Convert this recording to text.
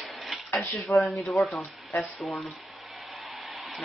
That's just what I need to work on. That's the one.